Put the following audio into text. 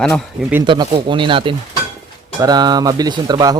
Ano, yung pintor na kukunin natin para mabilis yung trabaho.